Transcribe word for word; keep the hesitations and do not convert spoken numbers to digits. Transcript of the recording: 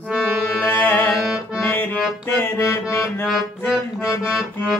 है मेरी तेरे बिना जिंदगी।